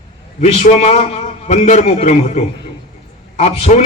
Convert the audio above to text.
વિશ્વમાં 15મો ક્રમ હતો. આપ સૌને.